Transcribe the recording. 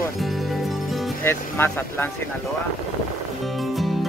Es Mazatlán, Sinaloa.